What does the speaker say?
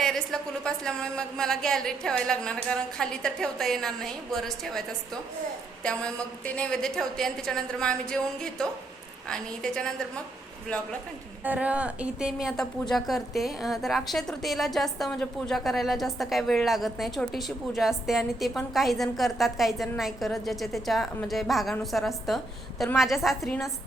टेरेसला कुलूप असल्यामुळे मग मला गॅलरीत ठेवायला लागणार, कारण खाली तर ठेवता येणार नाही, वरच ठेवायचा असतो. त्यामुळे मग ते नैवेद्य ठेवते आणि त्याच्यानंतर मग आम्ही जेवून घेतो आणि त्याच्यानंतर मग ब्लॉगला कंटिन्यू. तर इथे मी आता पूजा करते. तर अक्षय तृतीयेला जास्त म्हणजे पूजा करायला जास्त काही वेळ लागत नाही, छोटीशी पूजा असते आणि ते पण काही जण करतात, काही जण नाही करत, ज्याच्या त्याच्या म्हणजे भागानुसार असतं. तर माझ्या सासरी नसतं.